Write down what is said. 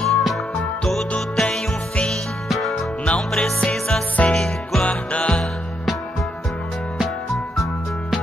Tudo tem um fim, não precisa se guardar.